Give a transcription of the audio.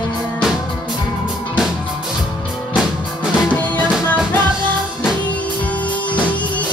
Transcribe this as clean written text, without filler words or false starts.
Give me my problem, please.